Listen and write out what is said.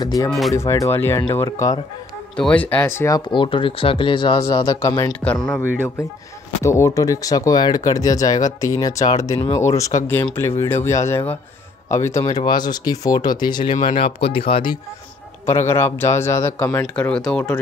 दिया मॉडिफाइड वाली Endeavour car. तो गाइस ऐसे आप ऑटो रिक्शा के लिए ज़्यादा से ज़्यादा कमेंट करना वीडियो पे, तो ऑटो रिक्शा को ऐड कर दिया जाएगा 3 या 4 दिन में, और उसका game play video भी आ जाएगा। अभी तो मेरे पास उसकी फ़ोटो थी इसलिए मैंने आपको दिखा दी, पर अगर आप ज़्यादा से ज़्यादा कमेंट करोगे तो ऑटो।